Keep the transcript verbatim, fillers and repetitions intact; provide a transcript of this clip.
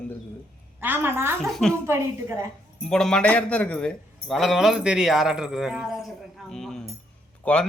வந்துருக்குது. ஆமா, நான் தான் குறும்பு பண்ணிட்டு இருக்கிறேன். உங்களோட மண்டையார் தான் இருக்குது. வளர வளர தெரியும் யாராட்டம் இருக்கிறாங்க. யாரா சொல்றேன், ஆமா. ம். குழந்தை.